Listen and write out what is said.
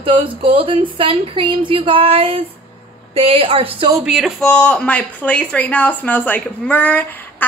Those golden sun creams, you guys, they are so beautiful. My place right now smells like myrrh.